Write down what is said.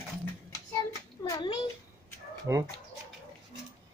妈咪。嗯。